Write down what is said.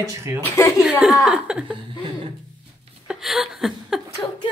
Çıkıyor. Ya. Çok.